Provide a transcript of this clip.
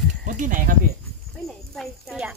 คนที่ไหนครับพี่ ไปไหนไปกัน